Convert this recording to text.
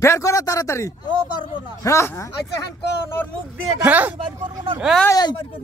বের করো তাড়াতাড়ি। ও পারবো না। হ্যাঁ? আচ্ছা হ্যাঁ, কোন ওর মুখ দিয়ে হ্যাঁ? বাইর করবো না। এই।